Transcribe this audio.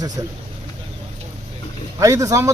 చేశారు. 5 సంవత్సరాలు.